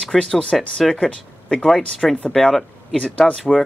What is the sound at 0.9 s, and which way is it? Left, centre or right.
Speech, centre.